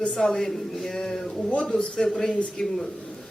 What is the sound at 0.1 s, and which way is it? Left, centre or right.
Speech, centre.